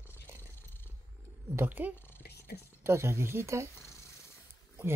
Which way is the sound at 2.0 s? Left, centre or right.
Left.